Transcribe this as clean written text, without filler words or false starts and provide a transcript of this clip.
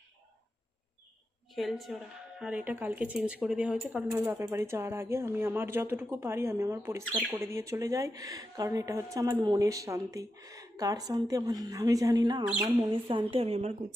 খেলছে ওরা। আর এটা কালকে চেঞ্জ করে দেওয়া হয়েছে, কারণ আমি বাপের বাড়ি যাওয়ার আগে আমি আমার যতটুকু পারি আমি আমার পরিষ্কার করে দিয়ে চলে যাই, কারণ এটা হচ্ছে আমার মনের শান্তি। কার শান্তি আমার আমি জানি না, আমার মনের শান্তি আমি আমার গুছিয়ে।